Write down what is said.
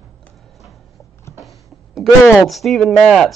Gold, Steven Matz.